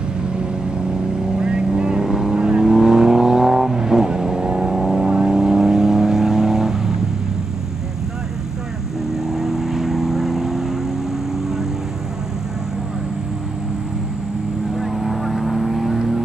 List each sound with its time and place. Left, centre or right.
1.4 s vehicle: centre
9.1 s vehicle: centre
14.8 s vehicle: centre